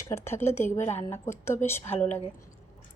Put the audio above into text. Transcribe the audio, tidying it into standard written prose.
থাকলে দেখবে রান্না করতেও বেশ ভালো লাগে।